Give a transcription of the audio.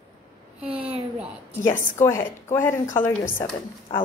And red. Yes, go ahead. Go ahead and color your 7. I'll